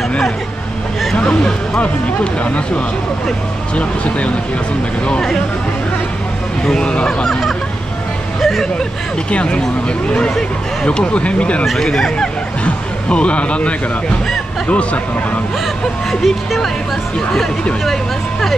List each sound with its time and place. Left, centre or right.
1.1 s speech: left
6.6 s speech: centre
8.4 s speech: centre
9.3 s speech: left
11.8 s speech: centre
12.6 s speech: left
16.1 s speech: centre